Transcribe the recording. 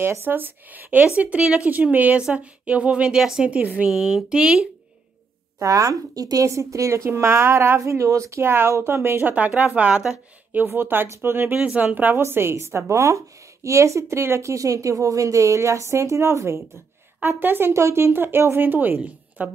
Peças. Esse trilho aqui de mesa, eu vou vender a 120, tá? E tem esse trilho aqui maravilhoso, que a aula também já tá gravada. Eu vou tá disponibilizando pra vocês, tá bom? E esse trilho aqui, gente, eu vou vender ele a 190. Até 180 eu vendo ele, tá bom?